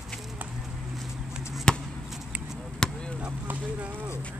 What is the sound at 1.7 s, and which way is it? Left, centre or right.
Basketball bounce, centre.